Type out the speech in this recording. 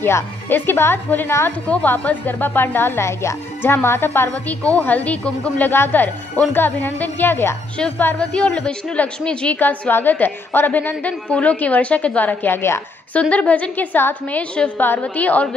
किया। इसके बाद भोलेनाथ को वापस गरबा पंडाल लाया गया, जहां माता पार्वती को हल्दी कुमकुम लगाकर उनका अभिनंदन किया गया। शिव पार्वती और विष्णु लक्ष्मी जी का स्वागत और अभिनंदन फूलों की वर्षा के द्वारा किया गया। सुंदर भजन के साथ में शिव पार्वती और